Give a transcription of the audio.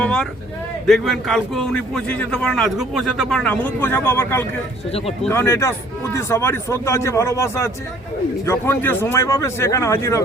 আবার দেখবেন কালকেও উনি পৌঁছে যেতে পারেন, আজকেও পৌঁছাতে পারেন, আমিও পৌঁছাবো আবার কালকে। কারণ এটা প্রতি সবারই শ্রদ্ধা আছে, ভালোবাসা আছে। যখন যে সময় পাবে সেখানে হাজির হবে।